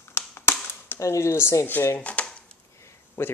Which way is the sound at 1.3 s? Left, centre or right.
Left.